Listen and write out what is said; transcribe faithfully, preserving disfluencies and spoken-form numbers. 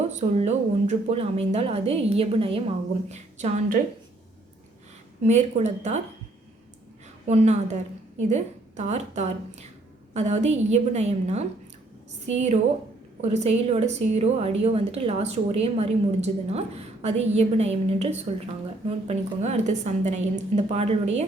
சொல்லோ ஒன்று போல் அமைந்தால் அது இயைபு நயம் ஆகும். சான்று மேற்குளத்தார் ஒண்ணாதார். இது தார் தார். அதாவது இயைபு நயம்னா சீரோ ஒரு செயலோட சீரோ அடியோ வந்துட்டு லாஸ்ட் ஒரே மாதிரி முடிஞ்சதுன்னா அது இயைபு நயம் என்று சொல்கிறாங்க. நோட் பண்ணிக்கோங்க. அடுத்து சந்தநயம். இந்த பாடலுடைய.